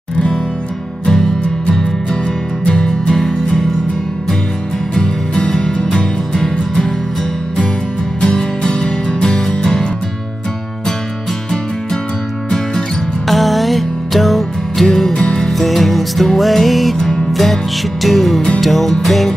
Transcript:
I don't do things the way that you do. Don't think.